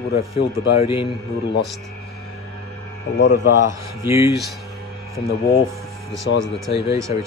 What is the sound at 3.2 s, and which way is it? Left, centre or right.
Speech, left.